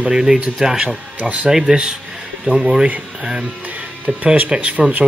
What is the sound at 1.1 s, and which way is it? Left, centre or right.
Speech, right.